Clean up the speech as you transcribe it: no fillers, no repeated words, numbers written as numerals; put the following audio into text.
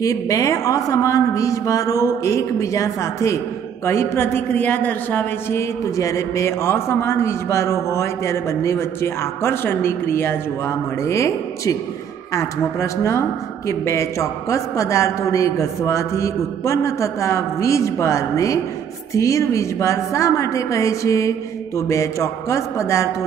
કે બે અસમાન વીજભારો એકબીજા સાથે કઈ પ્રતિક્રિયા દર્શાવે છે? તો જ્યારે બે અસમાન વીજભારો હોય ત્યારે બંને વચ્ચે આકર્ષણની ક્રિયા જોવા મળે છે. આઠમો પ્રશ્ન કે બે ચોક્કસ પદાર્થોને ઘસવાથી ઉત્પન્ન થતા વીજભારને સ્થિર વીજભાર શા માટે કહે છે? તો બે ચોક્કસ પદાર્થો.